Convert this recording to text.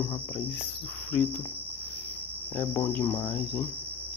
Rapaz, isso frito é bom demais, hein?